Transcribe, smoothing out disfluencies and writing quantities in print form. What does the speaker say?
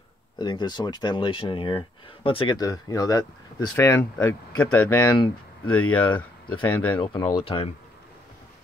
I think there's so much ventilation in here. Once I get the, you know, that this fan, I kept that van, the fan vent open all the time.